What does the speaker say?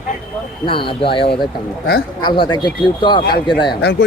না, যাইতাম না। হ্যাঁ? কালকে একটা কিউ তো, কালকে যাই। এখন কই?